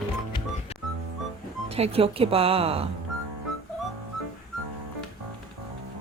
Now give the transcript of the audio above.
잘 기억해봐.